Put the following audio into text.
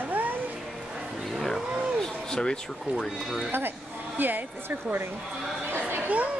Yeah. So it's recording, correct? Okay. Yeah, it's recording. Yay!